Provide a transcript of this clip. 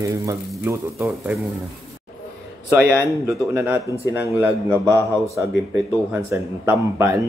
Magluto to tayo muna. So ayan, luto na naton sinanglag nga bahaw sa ginprituhan sa tamban.